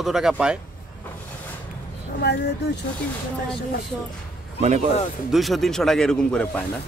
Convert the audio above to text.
কত টাকা পায়? মানে 200-300 টাকা এরকম করে পায় না?